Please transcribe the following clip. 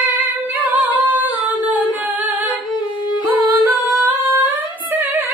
Yoldadır, kulum.